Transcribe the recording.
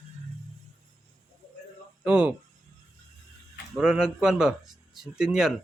Oh. Mura nagkuan ba? Centennial.